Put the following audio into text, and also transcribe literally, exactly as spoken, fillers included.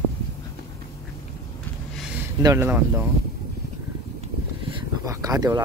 இந்த வண்டியில் தான் வந்தோம். அப்பா காற்று எவ்வளோ.